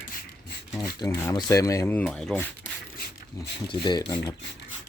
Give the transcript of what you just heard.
เราจึงหามาใส่ใหม่ให้มันหน่อยลง มันจะได้นั่นครับ